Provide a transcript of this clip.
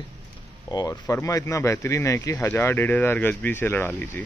और फर्मा इतना बेहतरीन है कि 1000-1500 गज भी इसे लड़ा लीजिए।